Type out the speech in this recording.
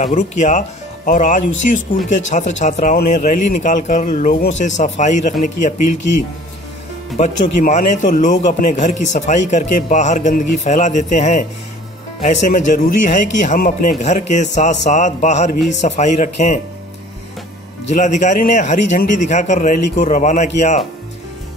जागरूक किया और आज उसी स्कूल के छात्र छात्राओं ने रैली निकालकर लोगों से सफाई रखने की अपील की। बच्चों की माने तो लोग अपने घर की सफाई करके बाहर गंदगी फैला देते हैं। ऐसे में ज़रूरी है कि हम अपने घर के साथ साथ बाहर भी सफाई रखें। जिलाधिकारी ने हरी झंडी दिखाकर रैली को रवाना किया।